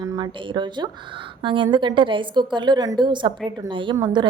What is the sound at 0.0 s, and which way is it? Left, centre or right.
A woman's voice, centre.